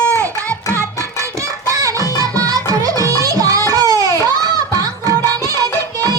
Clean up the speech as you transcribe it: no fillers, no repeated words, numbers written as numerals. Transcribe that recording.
Bottom விட்டு தானியம்மா குருவிகளே. பாங்குடனே.